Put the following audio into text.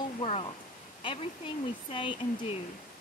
World, everything we say and do.